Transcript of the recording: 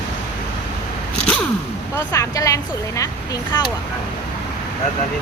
เบอร์3จะแรงสุดเลยนะยิงเข้าอ่ะ แล้วตอนนี้